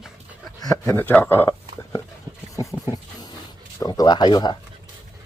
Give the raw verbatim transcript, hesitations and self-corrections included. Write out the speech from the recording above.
Ano, Choco? Tuwang-tuwa kayo ha.